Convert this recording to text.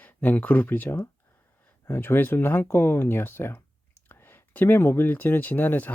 낸 그룹이죠. 조회수는 한 건이었어요. 티맵 모빌리티는 지난해